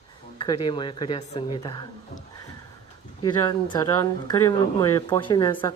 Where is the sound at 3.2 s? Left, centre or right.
Centre.